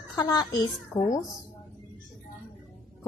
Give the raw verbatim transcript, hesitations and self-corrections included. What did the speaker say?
Color is gold.